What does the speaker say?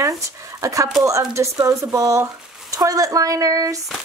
A couple of disposable toilet liners.